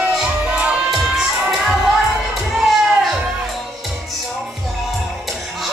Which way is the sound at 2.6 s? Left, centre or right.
Centre.